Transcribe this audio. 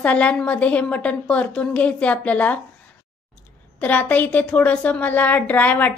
मसाल्यांमध्ये हे मटण परतून घ्यायचे आपल्याला. तर आता इथे थोडंसं मला ड्राय वाटत.